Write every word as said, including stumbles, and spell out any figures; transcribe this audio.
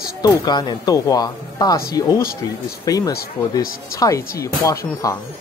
豆干 and 豆花, Daxi Old Street is famous for this Cai Ji Hua Sheng Tang.